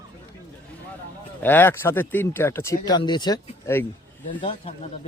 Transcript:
একসাথে তিনটে, একটা ছিপ টান দিয়েছে। এই।